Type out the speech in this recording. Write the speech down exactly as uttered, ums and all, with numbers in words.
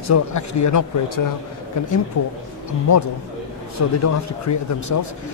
So actually an operator can import a model so they don't have to create it themselves.